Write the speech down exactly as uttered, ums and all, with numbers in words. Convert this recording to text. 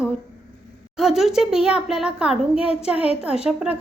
खजूरचे बिया आपल्याला काढून घ्यायचे आहेत. अशा प्रकारे.